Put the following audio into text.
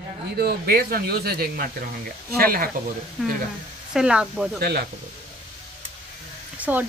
ಇದು based on usage ಹೆಂಗ್ ಮಾಡ್ತಿರೋ ಹಂಗೆ ಶೆಲ್ ಹಾಕೋಬಹುದು, ತಿರ್ಗಾ. ಸೆಲ್ ಆಗ್ಬೋದು. ಶೆಲ್ ಹಾಕೋಬಹುದು. ಸೊ.